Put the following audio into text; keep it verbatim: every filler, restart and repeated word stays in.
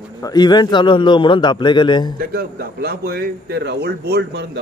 Event चालू आसलो म्हणून धापले गेले. ताका धापलां पळय ते रावल बोल्ट मारून.